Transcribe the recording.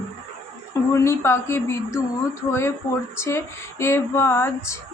ঘূর্ণিপাকে বিদ্যুৎ হয়ে পড়ছে বাজ।